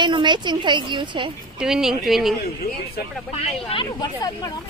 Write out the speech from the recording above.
એનું મેચિંગ થઈ ગયું છે. Twinning, twinning.